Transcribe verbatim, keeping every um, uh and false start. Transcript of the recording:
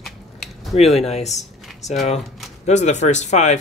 Really nice. So those are the first five.